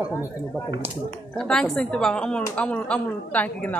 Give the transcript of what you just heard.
Tànk Sëñ Tuubaa amul tànk ginnaaw.